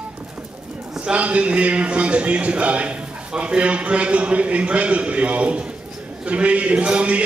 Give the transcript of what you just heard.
Standing here in front of you today, I feel incredibly, incredibly old. To me, it was only